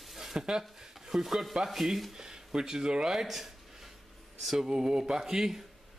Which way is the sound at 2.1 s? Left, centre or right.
Right.